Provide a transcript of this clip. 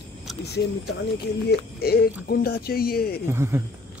इसे मिटाने के लिए एक गुंडा चाहिए।